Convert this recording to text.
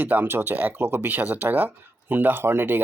দাম হচ্ছে 1,20,000 টাকা। হুন্ডা হর্নেট এই।